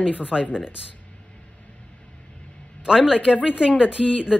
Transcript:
Me for 5 minutes. I'm like everything that